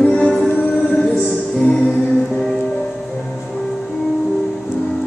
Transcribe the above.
Never disappear.